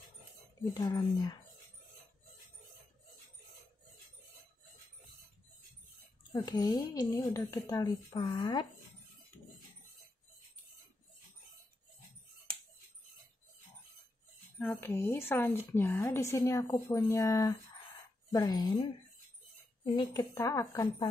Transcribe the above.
di dalamnya. Oke, ini udah kita lipat. Oke, selanjutnya di sini aku punya brand. Ini kita akan